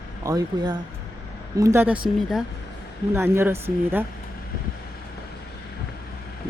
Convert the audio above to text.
어이구야, 문 닫았습니다. 문 안 열었습니다.